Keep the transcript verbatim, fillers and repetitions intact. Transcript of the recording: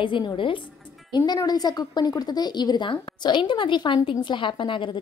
Noodles. இந்த நூடுல்ஸை cook பண்ணி கொடுத்தது இவர் தான். ஸோ இந்த மாதிரி ஃபன் திங்ஸில் ஹேப்பன் ஆகிறது.